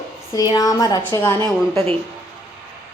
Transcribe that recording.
శ్రీరామ రక్షగానే ఉంటుంది.